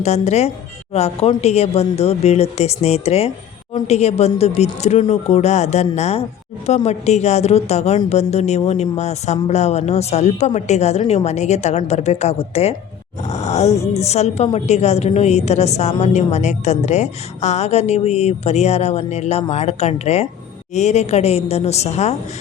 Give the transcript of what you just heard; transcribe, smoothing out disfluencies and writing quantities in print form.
ಅಂತಂದರೆ ಅಕೌಂಟಿಗೆ ಬಂದು ಬೀಳುತ್ತೆ ಸ್ನೇಹಿತರೆ. ಅಕೌಂಟಿಗೆ ಬಂದು ಬಿದ್ದರೂ ಕೂಡ ಅದನ್ನು ಸ್ವಲ್ಪ ಮಟ್ಟಿಗಾದರೂ ತಗೊಂಡು ಬಂದು ನೀವು ನಿಮ್ಮ ಸಂಬಳವನ್ನು ಸ್ವಲ್ಪ ಮಟ್ಟಿಗಾದರೂ ನೀವು ಮನೆಗೆ ತಗೊಂಡು ಬರಬೇಕಾಗುತ್ತೆ. ಸ್ವಲ್ಪ ಮಟ್ಟಿಗಾದ್ರೂ ಈ ಥರ ಸಾಮಾನು ನೀವು ಮನೆಗೆ ತಂದರೆ, ಆಗ ನೀವು ಈ ಪರಿಹಾರವನ್ನೆಲ್ಲ ಮಾಡ್ಕೊಂಡ್ರೆ ಬೇರೆ ಕಡೆಯಿಂದನೂ ಸಹ.